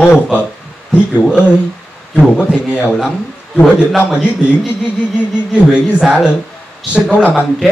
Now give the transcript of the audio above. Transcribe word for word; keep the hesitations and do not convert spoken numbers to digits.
Mô Phật, thí chủ ơi, chùa của thầy nghèo lắm, chùa ở Vĩnh Long mà dưới biển, dưới, dưới, dưới, dưới, dưới, dưới huyện, dưới xã lận, sân khấu là bằng tre.